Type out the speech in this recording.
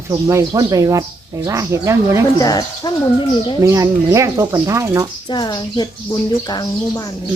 ชมไว้คนไปวัดไปว่าเฮ็ดแล้วอยู่ใน เพิ่นจะทำบุญอยู่นี่ได้ ไม่งั้นมื้อแรงตกปันท้ายเนาะ จะเฮ็ดบุญอยู่กลางหมู่บ้าน